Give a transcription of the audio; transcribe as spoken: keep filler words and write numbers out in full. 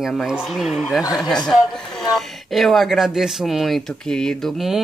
Mais linda. Eu agradeço muito, querido. Muito.